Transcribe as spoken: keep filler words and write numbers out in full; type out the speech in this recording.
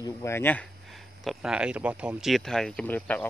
យុវែងណា គាត់ប្រើអីរបស់ធម្មជាតិ។ ហើយជម្រាបប្រាប់។